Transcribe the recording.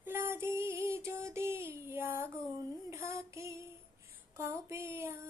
লাজে যদি আগুন ঢাকে, কবে।